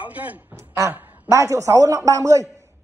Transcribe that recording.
À, 3 triệu 6 30.